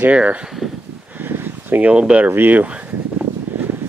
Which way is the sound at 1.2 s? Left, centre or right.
Right.